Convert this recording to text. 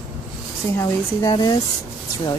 See how easy that is? It's really